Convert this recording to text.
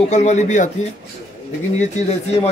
Local वाली भी आती है, लेकिन ये चीज़ ऐसी है।